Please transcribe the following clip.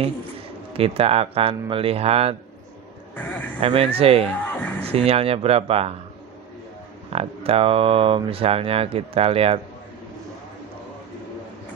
Kita akan melihat MNC sinyalnya berapa, atau misalnya kita lihat.